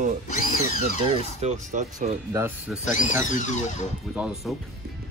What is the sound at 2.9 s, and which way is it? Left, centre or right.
Speech, left.